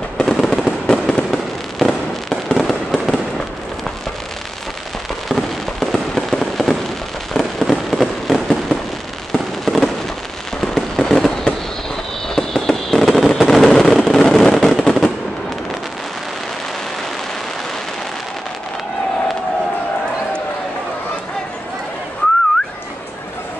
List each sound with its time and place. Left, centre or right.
0.2 s fireworks: centre
2.6 s fireworks: centre
5.3 s fireworks: centre
12.4 s fireworks: centre